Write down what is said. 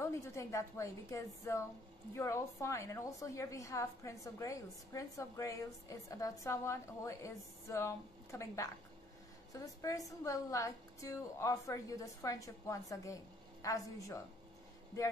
Don't need to think that way because you're all fine. And also here we have Prince of Grails. Prince of Grails is about someone who is coming back. So this person will like to offer you this friendship once again, as usual. They are